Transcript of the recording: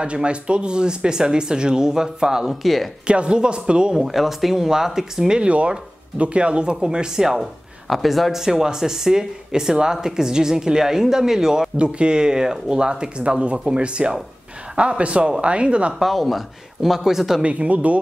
Mas todos os especialistas de luva falam que as luvas promo, elas têm um látex melhor do que a luva comercial. Apesar de ser o ACC, esse látex dizem que ele é ainda melhor do que o látex da luva comercial. Ah, pessoal, ainda na palma, uma coisa também que mudou.